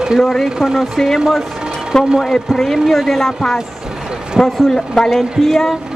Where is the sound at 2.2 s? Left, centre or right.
Centre.